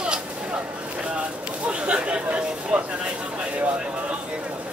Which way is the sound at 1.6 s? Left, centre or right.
Right.